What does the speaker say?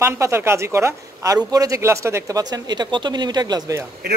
পান পাতার কাজই করা। আর উপরে যে গ্লাসটা দেখতে পাচ্ছেন এটা কত মিলিমিটার গ্লাস ভাইয়া? এটা